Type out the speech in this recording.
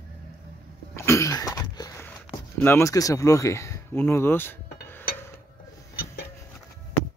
Nada más que se afloje. 1, 2.